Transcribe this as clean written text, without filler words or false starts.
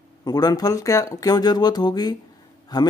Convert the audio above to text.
गुणनफल क्या क्यों जरूरत होगी? हमें।